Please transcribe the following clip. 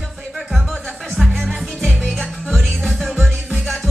Your favorite combos, a fresh and masking tape. We got hoodies and some goodies. We got.